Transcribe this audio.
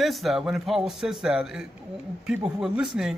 When Paul says that, people who are listening.